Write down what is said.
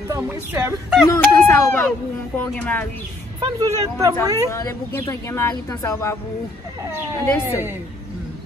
Tan m wi sè m. Non, tan sa yo pa pou ou ankò, ou gen mari. Fò m sonje tan m wi. Depi ou gentan gen mari, tan sa yo pa pou ou. Tande sè m.